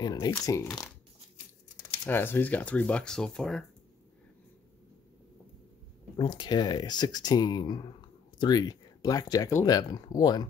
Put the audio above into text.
And an 18. All right, so he's got $3 so far. Okay, 16, 3, blackjack, 11, 1.